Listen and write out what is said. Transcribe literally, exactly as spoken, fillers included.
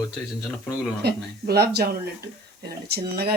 వచ్చే చిన్న చిన్న పునుగులు ఉన్నట్టున్నాయి. గులాబ్ జాములు ఉన్నట్టు. ఇలాంటి చిన్నగా.